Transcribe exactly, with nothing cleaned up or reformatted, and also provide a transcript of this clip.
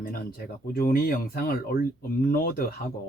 제가 꾸준히 영상을 업로드하고.